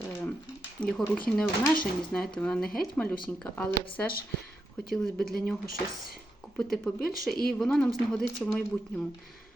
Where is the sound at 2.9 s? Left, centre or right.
Left.